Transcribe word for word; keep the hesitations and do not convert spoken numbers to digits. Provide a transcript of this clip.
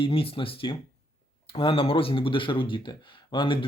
Міцності. Вона на морозі не буде шарудіти. Вона не